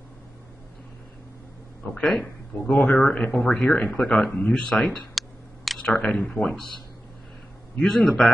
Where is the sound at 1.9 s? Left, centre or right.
Centre.